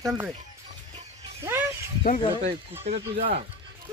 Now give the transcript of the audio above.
चल बे। चल। କେତେ ତୁ ଯା।